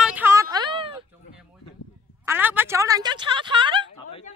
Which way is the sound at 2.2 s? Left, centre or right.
Centre.